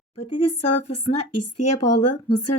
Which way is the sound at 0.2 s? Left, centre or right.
Left.